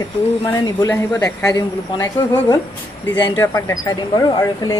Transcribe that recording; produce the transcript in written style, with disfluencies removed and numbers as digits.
সেইটো মানে নিবলৈ আহিব, দেখাই দিম বোলো। বনাই কৰি হৈ গ'ল, ডিজাইনটো এপাক দেখাই দিম বাৰু। আৰু এইফালে।